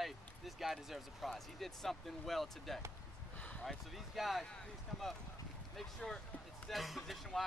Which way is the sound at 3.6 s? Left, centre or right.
Centre.